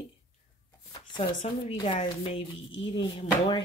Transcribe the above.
So some of you guys may be eating more